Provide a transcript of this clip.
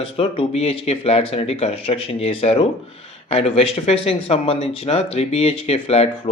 తో 2 BHK flats అనేది construction చేశారు. And west facing సంబంధించిన 3 BHK flat.